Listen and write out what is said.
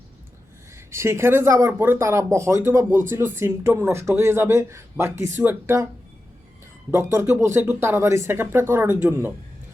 সেখানে যাওয়ার পরে তারা হয়তো বা বলছিল সিমটম নষ্ট হয়ে যাবে বা কিছু একটা, ডক্টরকে বলছে একটু তাড়াতাড়ি চেক আপটা করানোর জন্য।